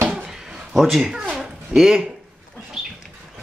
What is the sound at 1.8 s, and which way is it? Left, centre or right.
Speech, centre.